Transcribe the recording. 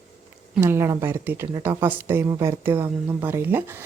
നല്ലോണം പരത്തിയിട്ടുണ്ട് കേട്ടോ. First time പരത്തിയതാണെന്നൊന്നും പറയില്ല.